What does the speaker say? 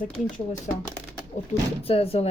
Закінчилося отут це зелене.